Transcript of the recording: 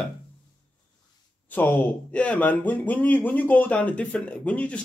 So yeah, man, when you go down a different, when you just